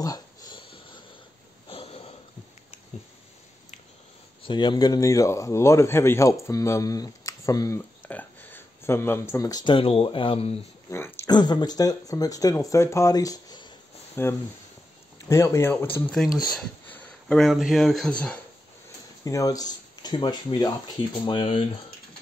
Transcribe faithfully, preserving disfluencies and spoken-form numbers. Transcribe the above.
So yeah, I'm gonna need a, a lot of heavy help from um, from from um, from external um, from exter from external third parties. Um, they help me out with some things around here because you know it's too much for me to upkeep on my own.